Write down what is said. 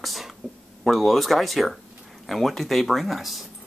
Were the Lowe's guys here? And what did they bring us?